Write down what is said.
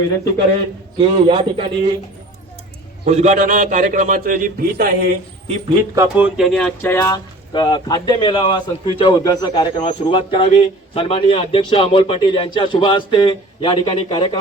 विनंती करेन की या ठिकाणी उद्घाटन कार्यक्रमाचं जी फीत आहे ती फीत कापून त्यांनी आजच्या या खाद्य मेळावा संस्कृतीच्या उद्घाटन कार्यक्रमाला सुरुवात करावी. सन्माननीय अध्यक्ष अमोल पाटील यांच्या शुभ हस्ते या ठिकाणी कार्यक्रम.